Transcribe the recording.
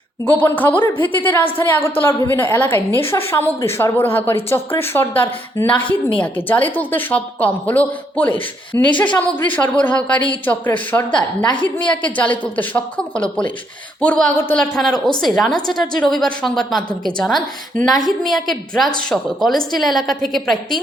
গোপন খবরের ভিত্তিতে রাজধানী আগরতলার বিভিন্ন এলাকায় নেশার সামগ্রী সরবরাহকারী চক্রের সর্দার নাহিদ মিয়াকে জালে তুলতে সক্ষম হলো পুলিশ। নেশা সামগ্রী সরবরাহকারী চক্রের সর্দার নাহিদ মিয়াকে জালে তুলতে সক্ষম হলো পুলিশ। পূর্ব আগরতলার থানার ওসি রানা চ্যাটার্জি রবিবার সংবাদ মাধ্যমকে জানান, নাহিদ মিয়াকে ড্রাগস সহ কলেজটিলা এলাকা থেকে প্রায় 3